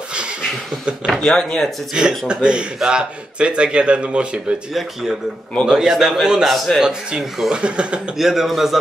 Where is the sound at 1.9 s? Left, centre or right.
Centre.